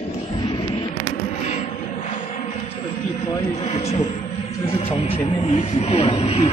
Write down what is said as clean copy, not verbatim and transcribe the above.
这个地瓜叶就不错，这是从前面移植过来的地。